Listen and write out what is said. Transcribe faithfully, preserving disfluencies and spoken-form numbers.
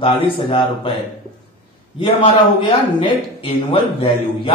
उनतालीस हजार रुपए। ये हमारा हो गया net annual value.